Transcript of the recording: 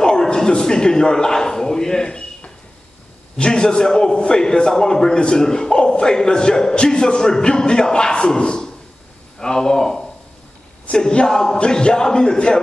Authority to speak in your life. Oh, yes. Jesus said, oh, faithless, I want to bring this in. Oh, faithless. Jesus rebuked the apostles. How long? Said, y'all mean to tell